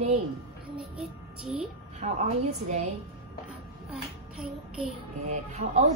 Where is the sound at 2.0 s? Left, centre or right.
Centre.